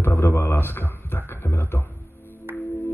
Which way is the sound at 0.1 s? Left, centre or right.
Left.